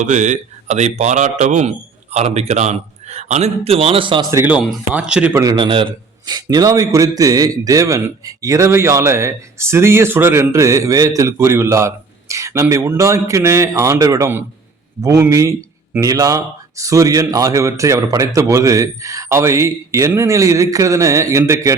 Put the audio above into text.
அதை பாராட்டவும் ஆரம்பிக்கிறான். அனைத்து வானசாஸ்திரிகளும் ஆச்சரியப்படுகின்றனர். நிலாவை குறித்து தேவன் இரவை ஆள சிறிய சுடர் என்று வேதத்தில் கூறியுள்ளார். நம்மை உண்டாக்கின ஆண்டவரிடம் பூமி, நிலா, சூரியன் ஆகியவற்றை அவர் படைத்த போது அவை என்ன நிலையில் இருக்கிறதுன என்று.